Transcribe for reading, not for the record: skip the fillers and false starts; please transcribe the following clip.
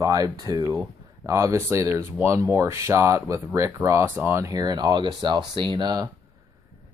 Vibe to. Obviously, there's one more shot with Rick Ross on here and August Alsina.